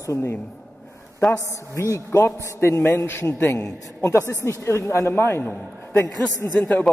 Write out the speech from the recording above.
Zu nehmen. Das, wie Gott den Menschen denkt. Und das ist nicht irgendeine Meinung, denn Christen sind der